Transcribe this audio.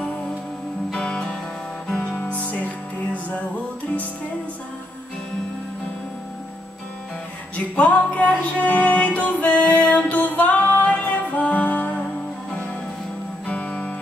Certeza ou tristeza, de qualquer jeito o vento vai levar.